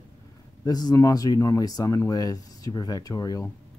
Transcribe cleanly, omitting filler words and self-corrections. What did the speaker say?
This is the monster you normally summon with Superfactorial.